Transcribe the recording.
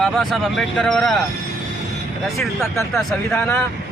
ಬಾಬಾ ಸಾಹೇಬ್ ಅಂಬೇಡ್ಕರ್ ಅವರ ರಚಿಸಿರ್ತಕ್ಕಂಥ ಸಂವಿಧಾನ.